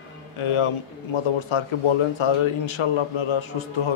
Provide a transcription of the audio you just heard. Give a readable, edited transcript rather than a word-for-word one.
এই মতামত স্যারকে বলেন, স্যার ইনশাল্লাহ আপনারা সুস্থ হবেন।